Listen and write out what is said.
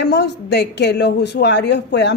De que los usuarios puedan